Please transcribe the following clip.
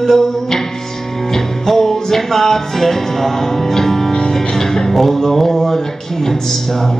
Holes in my flip-flop. Oh Lord, I can't stop.